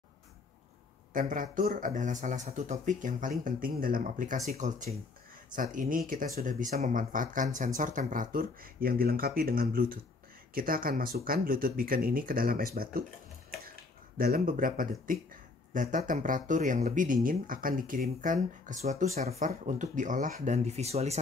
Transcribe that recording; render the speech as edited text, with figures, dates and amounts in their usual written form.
Temperatur adalah salah satu topik yang paling penting dalam aplikasi cold chain. Saat ini kita sudah bisa memanfaatkan sensor temperatur yang dilengkapi dengan Bluetooth. Kita akan masukkan Bluetooth beacon ini ke dalam es batu. Dalam beberapa detik, data temperatur yang lebih dingin akan dikirimkan ke suatu server untuk diolah dan divisualisasikan.